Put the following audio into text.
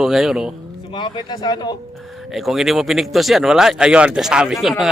Ngayon, oh. Sumabit na sa ano. Eh kung hindi mo piniktos yan, wala. Ayun, sabi ko na nga.